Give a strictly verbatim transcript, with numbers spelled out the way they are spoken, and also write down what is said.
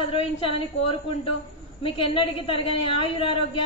అధిరోహించాలని కోరుకుంటూ మీకు ఎన్నటికీ తరగని ఆయురారోగ్య.